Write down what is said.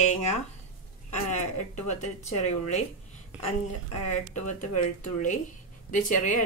തേങ്ങ, 8-10 ചെറിയുള്ളി, 8-10 വെളുത്തുള്ളി. ഇത് ചെറിയ.